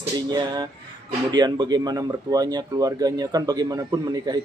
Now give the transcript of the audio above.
Istrinya, kemudian bagaimana mertuanya, keluarganya. Kan bagaimanapun menikah.